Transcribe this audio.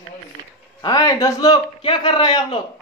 हाय दोस्त लोग, क्या कर रहे हैं आप लोग?